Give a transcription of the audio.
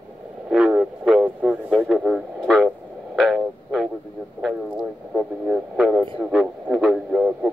Here at 30 megahertz over the entire length from the antenna to the